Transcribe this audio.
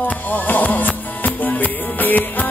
บ่มี